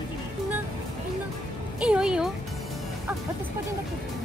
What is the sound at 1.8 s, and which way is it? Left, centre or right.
Music, centre.